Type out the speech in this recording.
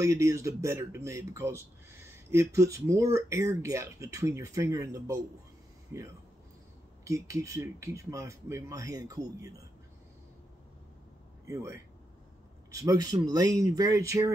It is, the better to me, because it puts more air gaps between your finger and the bowl. You know, keeps my hand cool, you know. Anyway, smoking some Lane Varicherry.